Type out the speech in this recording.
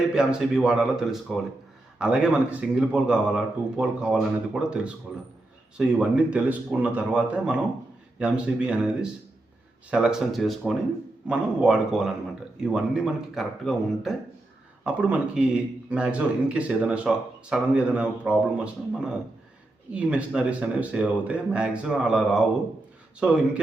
MCB వాడాలో తెలుసుకోవాలి. అలాగే మనకి సింగిల్ పోల్ కావాలా, టూ పోల్ కావాలనేది కూడా తెలుసుకోవాలి. సో ఇవన్నీ తెలుసుకున్న తర్వాతే మనం ఎంసీబీ అనేది సెలక్షన్ చేసుకొని మనం వాడుకోవాలన్నమాట. ఇవన్నీ మనకి కరెక్ట్గా ఉంటే అప్పుడు మనకి maximum in case ఏదైనా సడన్గా ఏదైనా ప్రాబ్లం వచ్చినా మన ఈ మిషనరీస్ అనేవి సేవ్ అవుతాయి. మ్యాక్సిమం అలా రావు. So in case.